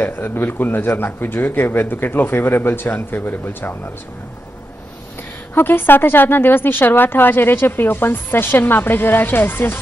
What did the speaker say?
બિલકુલ નજર નાખવી જોઈએ કે કેટલો ફેવરેબલ છે, અનફેવરેબલ છે આવનારા સમયમાં. ઓકે, સાથે જ આજના દિવસની શરૂઆત થવા જઈ રહી છે. પ્રી ઓપન સેશનમાં આપણે જોઈ રહ્યા છે એસજીએસ.